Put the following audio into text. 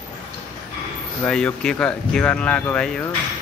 भाइ यो के गर्न लागेको भाइ यो?